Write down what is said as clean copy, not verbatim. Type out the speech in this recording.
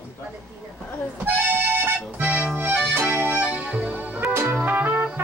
Valentina.